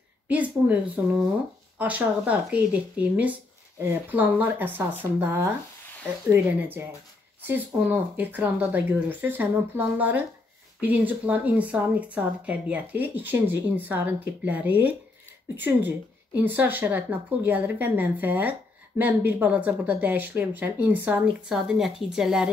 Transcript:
Biz bu mövzunu aşağıda qeyd etdiyimiz planlar əsasında öyrənəcəyik. Siz onu ekranda da görürsünüz, həmin planları. Birinci plan inhisarın iqtisadi təbiəti, ikinci inhisarın tipləri, üçüncü inhisar şəraitinə pul gəliri və mənfəət. Mən bir balaca burada dəyişiklik etmişəm. İnhisarın iqtisadi nəticələri.